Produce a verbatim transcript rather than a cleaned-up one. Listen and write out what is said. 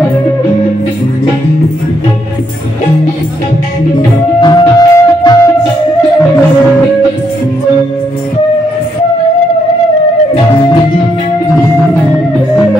(no speech)